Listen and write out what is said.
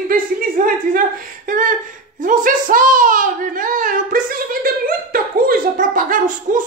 Imbecilizantes, né? Você sabe, né? Eu preciso vender muita coisa para pagar os custos.